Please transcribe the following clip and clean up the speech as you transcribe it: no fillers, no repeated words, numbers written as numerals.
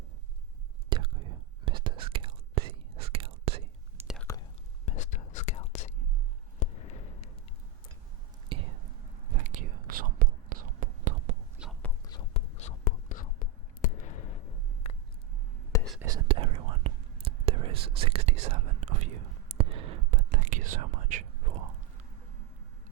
Дякую, Mr. Skelty, Skelty. Дякую, Mr. Skelty. І thank you, Somble, Somble, Somble, Somble, Somble, Somble, Somble. This isn't everyone. There is 67 of you. But thank you so much for.